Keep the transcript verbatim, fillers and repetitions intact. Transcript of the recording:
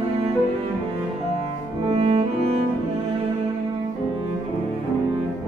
(no speech)